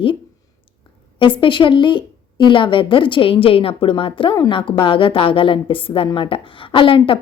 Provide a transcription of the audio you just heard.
Especially ఇలా weather change అయినప్పుడు మాత్రం నాకు బాగా తాగాలనిపిస్తుంది అనమాట. అలాంటప్పుడు.